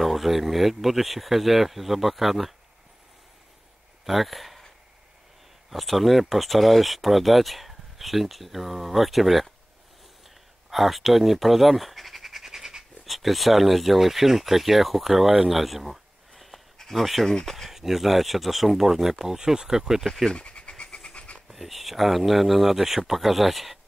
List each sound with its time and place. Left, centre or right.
0.0 s speech: centre
4.0 s speech: centre
5.7 s speech: centre
10.7 s speech: centre
16.7 s a sound: centre
17.6 s speech: centre
20.2 s pant: left
21.5 s speech: centre